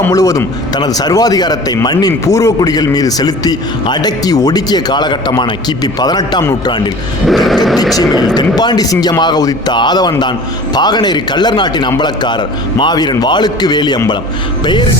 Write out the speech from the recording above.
முழுவதும் தனது சர்வாதிகாரத்தை மண்ணின் பூர்வ குடிகள் மீது செலுத்தி அடக்கி ஒடுக்கிய காலகட்டமான கிபி 18ஆம் நூற்றாண்டில் தெற்கத்தி சீமையில் தென்பாண்டி சிங்கமாக உதித்த ஆதவன்தான் பாகனேரி கள்ளர் நாட்டின் அம்பலக்காரர் மாவீரன் வாளுக்கு வேலி அம்பலம். பெயருக்கு